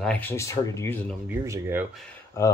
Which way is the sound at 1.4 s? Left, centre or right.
Centre.